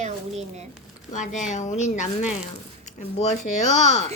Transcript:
우리는. 맞아요. 우린 남매예요. 뭐 하세요?